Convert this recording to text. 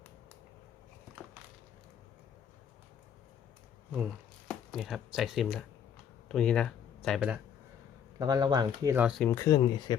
นี่ครับ ใส่ซิมนะ ตรงนี้นะ ใส่ไปแล้ว แล้วก็ระหว่างที่รอซิมขึ้นเสียบ